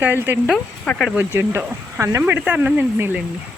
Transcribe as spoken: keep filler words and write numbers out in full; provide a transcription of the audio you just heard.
కాయలు తింటాం, అక్కడ బొజ్జుంటాం. అన్నం పెడితే అన్నం తింటున్నాయిలేండి.